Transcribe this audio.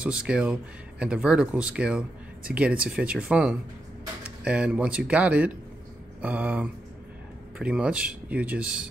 Scale and the vertical scale to get it to fit your phone. And once you got it, pretty much you just